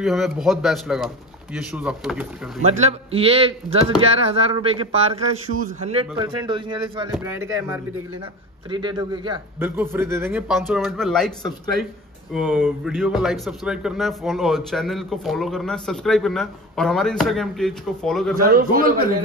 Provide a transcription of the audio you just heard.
हमें बहुत बेस्ट लगा, ये शूज आपको गिफ्ट कर देंगे। मतलब ये 10-11 हजार रुपए के पार का शूज 100% ओरिजिनल इस वाले ब्रांड का। MRP देख लेना। फ्री दे दोगे क्या? बिल्कुल फ्री दे देंगे। 500 कमेंट में like subscribe, video को लाइक सब्सक्राइब करना है, फॉलो चैनल को फॉलो करना है, सब्सक्राइब करना है और हमारे इंस्टाग्राम पेज को फॉलो करना है, गूगल पे।